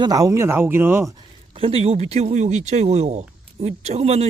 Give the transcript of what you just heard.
나옵니다. 나오기는. 그런데 요 밑에 보면 여기 있죠. 요거 조그마한.